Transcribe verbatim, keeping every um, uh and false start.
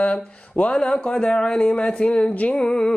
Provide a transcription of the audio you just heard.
ولقد علمت الجنة.